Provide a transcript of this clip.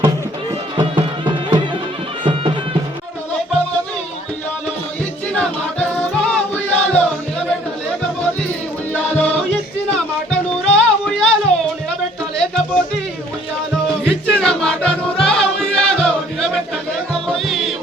ఇచ్చిన మాటను రా ఉయ్యాలో నిలబెట్టలేకపోతే ఉయ్యాలో. ఇచ్చిన మాటను రా ఉయ్యాలో నిలబెట్టలేకపోయి.